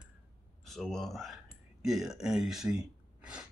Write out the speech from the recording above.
So, yeah, and you see.